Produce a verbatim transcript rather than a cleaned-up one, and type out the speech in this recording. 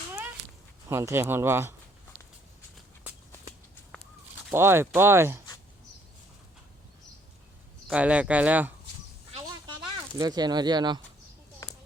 ฮ้อนแท้ฮ้อนว่า ไปไป ใกล้แล้วใกล้แล้ว ไปแล้วไปแล้ว เหลือแค่น้อยเดียวเนาะ.